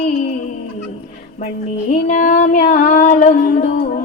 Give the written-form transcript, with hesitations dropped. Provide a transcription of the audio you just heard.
ಮಣ್ಣಿನ ಮ್ಯಾಲೊಂದು.